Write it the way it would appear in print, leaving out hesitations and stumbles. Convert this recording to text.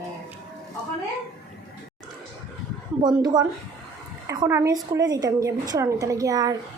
বন্ধুগণ, এখন আমি স্কুলে যাইতাম গিয়া, বুঝছো না নি? তাহলে গিয়া আর।